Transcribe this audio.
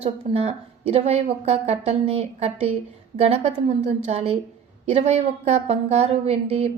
చొప్పున 21 కట్టల్ని కట్టి గణపతి ముందుంచాలి. 21 బంగారు వెండి.